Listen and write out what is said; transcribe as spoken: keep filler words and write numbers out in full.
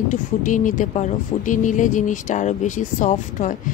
একটু ফুটিয়ে নিতে পারো, ফুটিয়ে নিলে জিনিসটা আরও বেশি সফট হয়।